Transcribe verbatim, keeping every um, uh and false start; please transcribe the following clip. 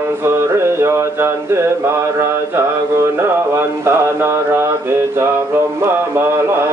สุริโยจันทิมาราชากุณวันตานาราภิจาพรหมมาลา